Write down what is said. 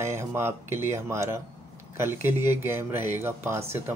हम आपके लिए हमारा कल के लिए गेम रहेगा 5 सितंबर।